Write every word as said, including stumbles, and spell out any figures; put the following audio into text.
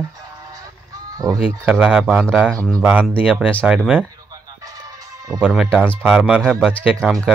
वो भी कर रहा है, बांध रहा है। हम बांध दिए अपने साइड में। ऊपर में ट्रांसफार्मर है, बच के काम कर।